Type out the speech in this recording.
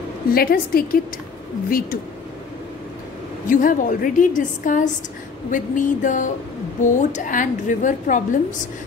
Let us take it V2. You have already discussed with me the boat and river problems.